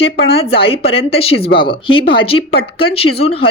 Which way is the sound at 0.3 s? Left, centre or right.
Left.